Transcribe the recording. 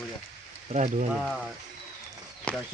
Prai 2000.